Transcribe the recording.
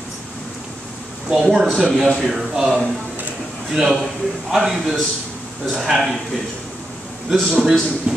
While Warren is coming up here, you know, I view this as a happy occasion. This is a reason.